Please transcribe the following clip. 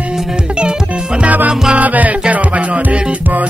Ona bamwabe kero banyore ripoti.